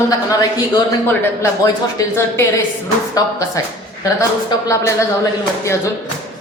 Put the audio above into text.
दाखवणार आहे की गव्हर्नमेंट पॉलिटेक्निकला बॉईज हॉस्टेलचं टेरेस रूफटॉप कसं आहे. तर आता रूफटॉपला आपल्याला जावं लागेल वरती अजून.